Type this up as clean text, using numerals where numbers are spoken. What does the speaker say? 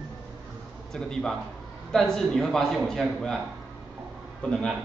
这个地方，但是你会发现我现在可不可以按？不能按。